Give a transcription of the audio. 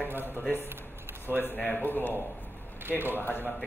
崎雅人です。そうですね、僕も稽古が始まって。